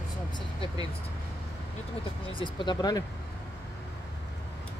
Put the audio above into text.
Посмотрите, какая прелесть. Это мы так уже здесь подобрали.